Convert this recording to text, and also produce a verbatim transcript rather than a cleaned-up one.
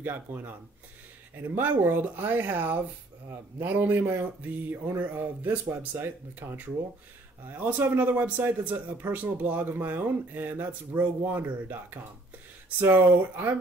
Got going on. And in my world, I have, uh, not only am I the owner of this website, The Conch Rule, I also have another website that's a, a personal blog of my own, and that's rogue wanderer dot com. So I'm